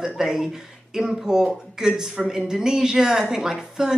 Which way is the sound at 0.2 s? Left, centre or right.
Centre.